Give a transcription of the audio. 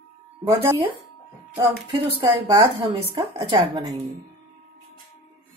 बहुत ज़्यादा है। तो अब फिर उसका बाद हम इसका अचार बनाएंगे।